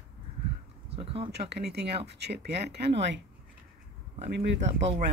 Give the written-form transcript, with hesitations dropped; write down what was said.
So I can't chuck anything out for Chip yet, can I? Let me move that bowl round.